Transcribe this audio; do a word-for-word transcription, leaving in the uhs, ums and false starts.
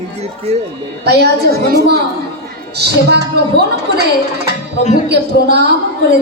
তাই আজ হনুমান সেবা গ্রহণ করে প্রভুকে প্রণাম করে।